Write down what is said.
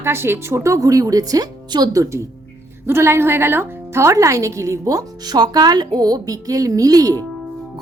আকাশে ছোট ঘুড়ি উড়েছে 14টি। দুটো লাইন হয়ে গেল। থার্ড লাইনে কি লিখবো? সকাল ও বিকেল মিলিয়ে।